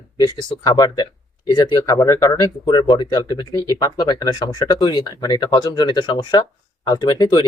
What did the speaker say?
বেশ কিছু খাবার দেন, এই জাতীয় খাবারের কারণে কুকুরের বডিতে আলটিমেটলি এই পাতলা পায়খানার সমস্যাটা তৈরি হয়, মানে এটা হজমজনিত সমস্যা আলটিমেটলি তৈরি।